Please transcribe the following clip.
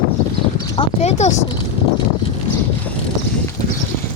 Afiyet olsun.